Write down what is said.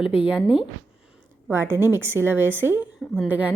బియ్యాన్ని వాటిని మిక్సీలో వేసి ముందుగానే.